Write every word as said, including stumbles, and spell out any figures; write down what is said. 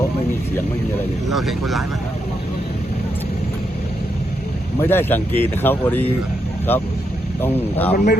ไม่มีเสียงไม่มีอะไรเลย เราเห็นคนร้ายไหม ไม่ได้สังเกตนะครับพอดีครับ ต้องถาม มันไม่